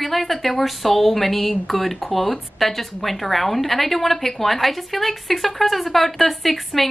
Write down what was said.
Realized that there were so many good quotes that just went around and I didn't want to pick one. I just feel like Six of Crows is about the six main